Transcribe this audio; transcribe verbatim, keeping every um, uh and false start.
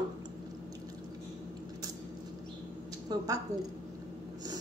Foi o pacu.